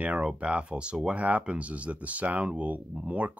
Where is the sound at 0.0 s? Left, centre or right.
Right.